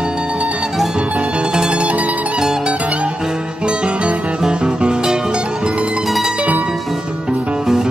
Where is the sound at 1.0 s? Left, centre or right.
Right.